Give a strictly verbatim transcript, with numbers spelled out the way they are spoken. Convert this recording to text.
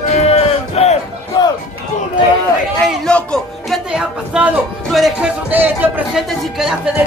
tres, dos, uno. ¡Ey, ey, loco! ¿Qué te ha pasado? Tú eres Gerson de este presente si quedaste en el